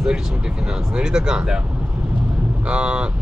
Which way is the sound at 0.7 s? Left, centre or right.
Centre.